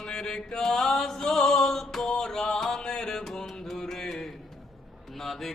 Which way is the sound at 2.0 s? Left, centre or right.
Centre.